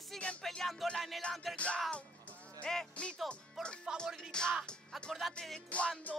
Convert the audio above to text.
Siguen peleándola en el underground. Mito, por favor grita. Acordate de cuando.